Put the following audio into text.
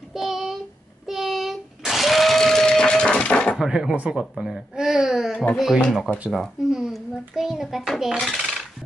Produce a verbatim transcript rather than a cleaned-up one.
でであれ遅かったね。うん。マックイーンの勝ちだ。うん、マックイーンの勝ちです。